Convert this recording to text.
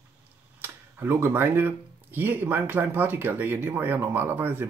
Hallo Gemeinde, hier in meinem kleinen Partykeller, hier nehmen wir ja normalerweise den